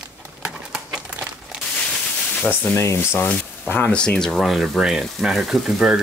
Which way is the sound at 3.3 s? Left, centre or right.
Left.